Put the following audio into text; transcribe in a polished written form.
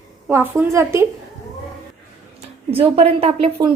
वाफून जातील. जोपर्यंत आपले.